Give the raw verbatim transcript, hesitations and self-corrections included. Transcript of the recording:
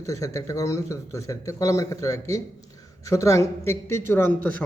তৃতীয় সারিতে একটা কর্মমূলক, চতুর্থ সারিতে। কলামের ক্ষেত্রে একই। সুতরাং একটি চূড়ান্ত।